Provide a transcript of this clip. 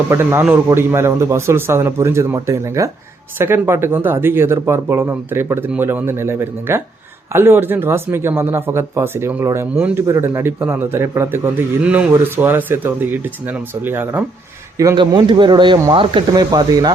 400 கோடிக்கு மேலே வந்து வசூல் சாதனை புரிஞ்சது மட்டும் இல்லைங்க, செகண்ட் பார்ட்டுக்கு வந்து அதிக எதிர்பார்ப்புகள் வந்து அந்த திரைப்படத்தின் மூலம் வந்து நிலவிருந்துங்க. அல்லு அர்ஜுன், ராஷ்மிகா மந்தனா, ஃபகத் ஃபாசில் இவங்களோட 3 பேரோட நடிப்பு தான் அந்த திரைப்படத்துக்கு வந்து இன்னும் ஒரு சுவாரஸ்யத்தை வந்து ஈட்டுச்சுன்னு நம்ம சொல்லி ஆகணும். இவங்க 3 பேருடைய மார்க்கெட்டுமே பார்த்தீங்கன்னா